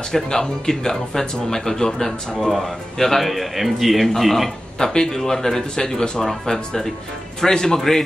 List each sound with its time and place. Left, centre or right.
0.1 s speech: centre
3.3 s a man's voice: centre
4.7 s speech: centre